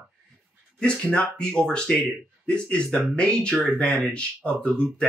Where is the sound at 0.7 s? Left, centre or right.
Centre.